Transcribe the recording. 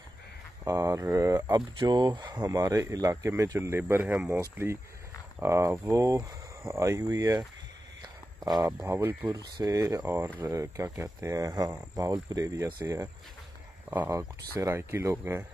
और अब जो हमारे इलाके में जो लेबर है मोस्टली वो आई हुई है बहावलपुर से और क्या कहते हैं, हाँ बहावलपुर एरिया से है, कुछ सराइकी लोग हैं।